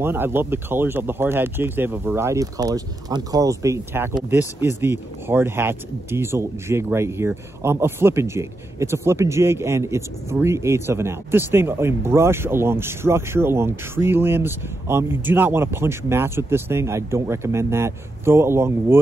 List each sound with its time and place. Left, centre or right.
0.0 s speech: centre